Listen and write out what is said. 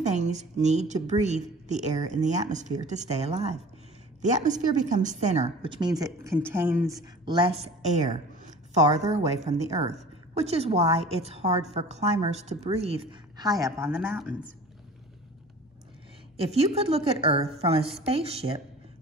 Things need to breathe the air in the atmosphere to stay alive. The atmosphere becomes thinner, which means it contains less air farther away from the Earth, which is why it's hard for climbers to breathe high up on the mountains. If you could look at Earth from a spaceship,